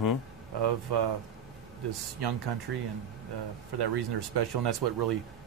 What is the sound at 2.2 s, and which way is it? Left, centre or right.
Speech, right.